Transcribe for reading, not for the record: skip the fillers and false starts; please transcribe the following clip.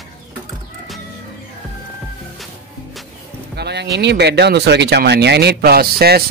Kalau yang ini beda untuk saudara Kicau Mania, ini proses